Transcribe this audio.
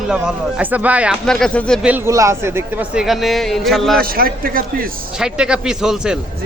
ভালো। আচ্ছা ভাই, আপনার কাছে যে বেলগুলো আছে দেখতে পাচ্ছি এখানে, ইনশাআল্লাহ 60 টাকা পিস। 60 টাকা পিস হোলসেল।